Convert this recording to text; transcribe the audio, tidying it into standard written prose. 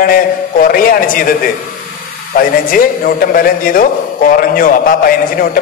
കുറയാണ് ചെയ്തത്. 15 ന്യൂട്ടൺ ബലം എന്ത് ചെയ്തു? കുറഞ്ഞു. അപ്പൊ ആ 15 ന്യൂട്ടൺ.